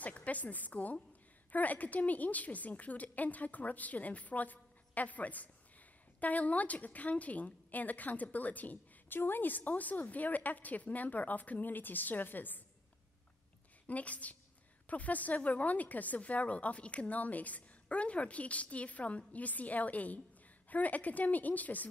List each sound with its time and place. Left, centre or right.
0.0 s a sound: left
1.5 s a woman's voice: left
13.8 s a woman's voice: left